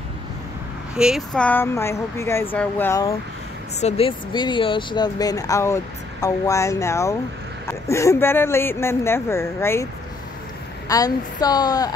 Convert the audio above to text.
Hey fam, I hope you guys are well. So this video should have been out a while now. Better late than never, right? And so